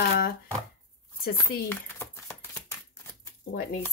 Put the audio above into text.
to see what needs